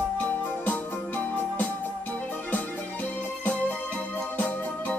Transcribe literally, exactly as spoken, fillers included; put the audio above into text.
(no speech)